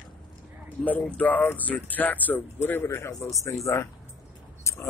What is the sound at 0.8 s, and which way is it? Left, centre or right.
Speech, left.